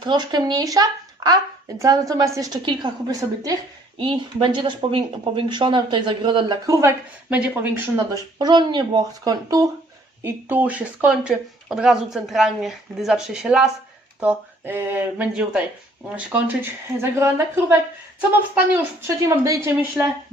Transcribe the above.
Troszkę mniejsza, a natomiast jeszcze kilka kupię sobie tych i będzie też powiększona tutaj zagroda dla krówek, będzie powiększona dość porządnie, bo tu i tu się skończy od razu centralnie, gdy zacznie się las, to będzie tutaj się kończyć zagroda dla krówek, co powstanie już w trzecim update'cie, myślę.